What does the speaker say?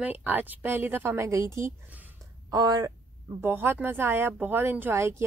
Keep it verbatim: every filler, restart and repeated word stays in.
आज पहली दफ़ा मैं गई थी और बहुत मज़ा आया, बहुत एंजॉय किया।